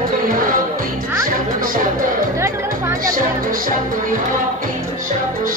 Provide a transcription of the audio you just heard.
Shuffle, shuffle, shuffle.